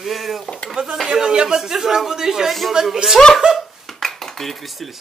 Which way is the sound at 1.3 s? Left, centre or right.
Right.